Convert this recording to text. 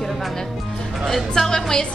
Całe moje